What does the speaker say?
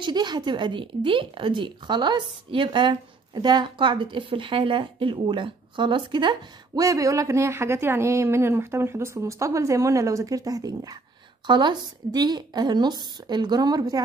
دي هتبقى دي دي دي. خلاص، يبقى ده قاعدة if الحالة الأولى. خلاص كده. وبيقول لك ان هي حاجات يعني إيه من المحتمل الحدوث في المستقبل، زي ما قلنا لو ذاكرت هتنجح. خلاص، دي نص ال grammar بتاع.